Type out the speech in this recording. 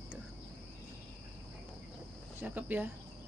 Tuh. Cakep ya.